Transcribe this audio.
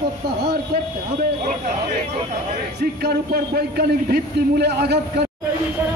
প্রত্যাহার করতে হবে। শিক্ষার উপর বৈজ্ঞানিক ভিত্তিমূলে আঘাত।